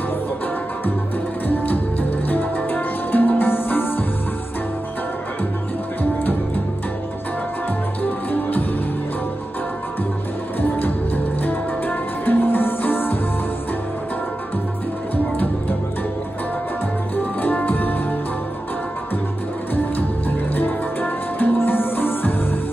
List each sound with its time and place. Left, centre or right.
1.5 s music: left
8.0 s music: left
11.4 s music: left
17.1 s music: left
20.5 s music: left